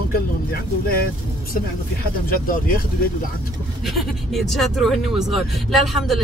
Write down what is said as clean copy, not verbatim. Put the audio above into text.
كلهم اللي عنده أولاد وسمع انه في حدا مجدر ياخذ أولاده لعنده. يتجدروا هن وصغار. لا الحمد لله.